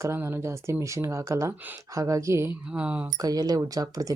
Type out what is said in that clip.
ನಾನು ಜಾಸ್ತಿ ಮಿಷಿನ್ಗೆ ಹಾಕಲ್ಲ, ಹಾಗಾಗಿ ಕೈಯಲ್ಲೇ ಉಜ್ಜಾಕ್ಬಿಡ್ತೀನಿ.